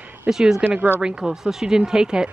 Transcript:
that she was going to grow wrinkles, so she didn't take it.